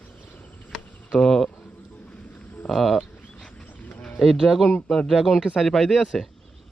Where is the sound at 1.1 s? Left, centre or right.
Centre.